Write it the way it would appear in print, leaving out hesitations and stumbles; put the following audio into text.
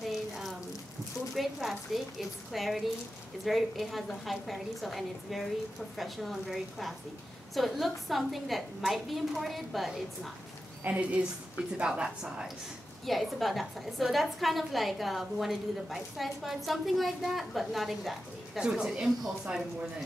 Food grade plastic. It's clarity. It has a high clarity, so and it's very professional and very classy. So it looks something that might be imported, but it's not. And it's about that size. Yeah, it's about that size. So that's kind of like we want to do the bite-sized fudge, something like that, but not exactly. That's So it's an impulse item more than